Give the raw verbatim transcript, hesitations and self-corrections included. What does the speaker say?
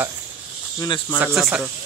ಯೂನಸ್ ಮಾಡಲ್ಲ.